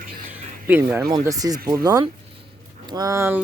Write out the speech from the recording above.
Bilmiyorum, onu da siz bulun.